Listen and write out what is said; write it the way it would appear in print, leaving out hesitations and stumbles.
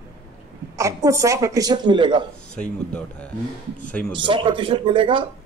आपको 100% मिलेगा। सही मुद्दा उठाया, सही मुद्दा। 100% मिलेगा।